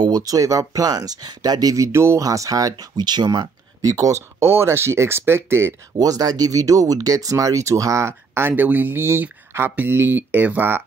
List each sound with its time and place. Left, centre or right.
0.0 s speech: right
5.9 s speech: right